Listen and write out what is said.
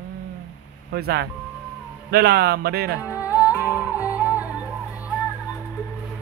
Hơi dài. Đây là MD này.